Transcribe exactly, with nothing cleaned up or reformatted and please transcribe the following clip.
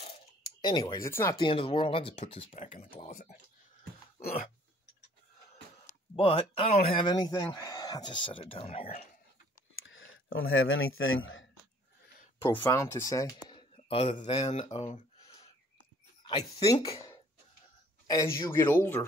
Anyways, it's not the end of the world. I just put this back in the closet. Ugh. But I don't have anything. I'll just set it down here. I don't have anything profound to say other than uh, I think as you get older,